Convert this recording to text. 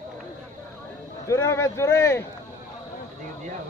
জোরে হবে, জোরে।